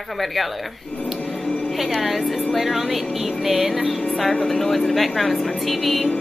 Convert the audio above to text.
Come back to y'all later. Hey guys, it's later on in the evening. Sorry for the noise in the background, it's my TV.